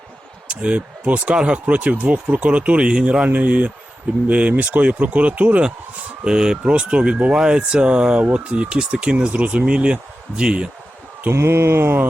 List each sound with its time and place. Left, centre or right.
0.4 s speech: centre
6.2 s speech: centre
11.3 s mantra: right